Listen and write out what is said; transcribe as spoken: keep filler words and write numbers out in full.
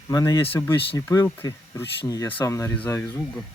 У мене є обичні пилки ручні, я сам нарізаю зуби.